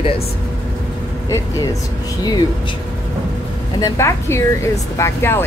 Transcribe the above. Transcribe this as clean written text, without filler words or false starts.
It is. It is huge. And then back here is the back galley.